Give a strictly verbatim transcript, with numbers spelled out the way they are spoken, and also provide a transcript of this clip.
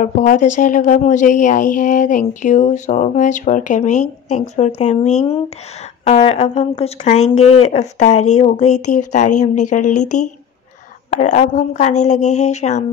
और बहुत अच्छा लगा मुझे ये आई है। Thank you so much for coming, thanks for coming. और अब हम कुछ खाएंगे। इफ्तारी हो गई थी, इफ्तारी हमने कर ली थी और अब हम खाने लगे हैं शाम।